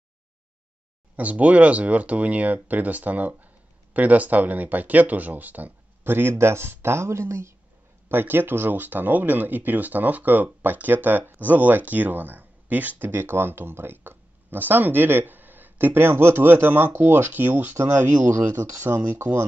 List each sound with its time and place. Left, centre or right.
1.1 s speech: right
8.1 s speech: right